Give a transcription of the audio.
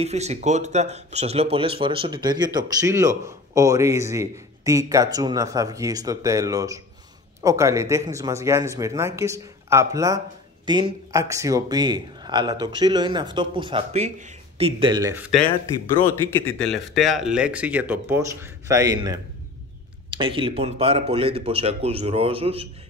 Φυσικότητα που σας λέω πολλές φορές ότι το ίδιο το ξύλο ορίζει τι κατσούνα θα βγει στο τέλος. Ο καλλιτέχνης μας Γιάννης Σμυρνάκης απλά την αξιοποιεί. Αλλά το ξύλο είναι αυτό που θα πει την τελευταία, την πρώτη και την τελευταία λέξη για το πώς θα είναι. Έχει λοιπόν πάρα πολύ εντυπωσιακούς ρόζους.